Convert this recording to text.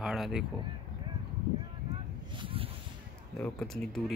पहाड़ है, देखो देखो कितनी दूरी।